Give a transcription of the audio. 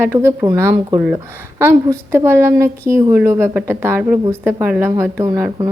ঠুকে প্রণাম করলো। আমি বুঝতে পারলাম না কি হলো ব্যাপারটা, তারপরে বুঝতে পারলাম হয়তো ওনার কোনো।